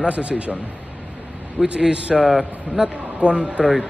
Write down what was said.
Association which is not contrary.